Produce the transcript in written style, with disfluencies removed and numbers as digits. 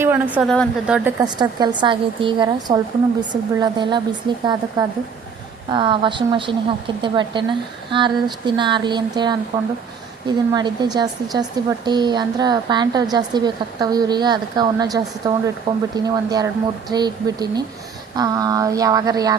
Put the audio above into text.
ಒಣಗ್ಸೋದು ಒಂದು ದೊಡ್ಡ ಕಷ್ಟದ ಕೆಲಸ ಆಗೈತಿ ಈಗಾರ. ಸ್ವಲ್ಪನೂ ಬಿಸಿಲು ಬೀಳೋದಿಲ್ಲ. ಬಿಸ್ಲಿಗೆ ಕಾದು ಕಾದು ವಾಷಿಂಗ್ ಮಷೀನಿಗೆ ಹಾಕಿದ್ದೆ ಬಟ್ಟೆನ. ಆರಿದಷ್ಟು ದಿನ ಆರಲಿ ಅಂತೇಳಿ ಅಂದ್ಕೊಂಡು ಇದನ್ನು ಮಾಡಿದ್ದೆ. ಜಾಸ್ತಿ ಜಾಸ್ತಿ ಬಟ್ಟೆ ಅಂದ್ರೆ ಪ್ಯಾಂಟ್ ಜಾಸ್ತಿ ಬೇಕಾಗ್ತವೆ ಇವ್ರಿಗೆ, ಅದಕ್ಕೆ ಅವನ್ನ ಜಾಸ್ತಿ ತೊಗೊಂಡು ಇಟ್ಕೊಂಡ್ಬಿಟ್ಟಿನಿ. ಒಂದು ಎರಡು ಮೂರು ಟ್ರೇ ಇಟ್ಬಿಟ್ಟಿನಿ. ಯಾವಾಗಾರ.